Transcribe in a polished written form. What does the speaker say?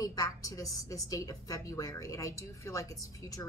Back to this date of February, and I do feel like it's future.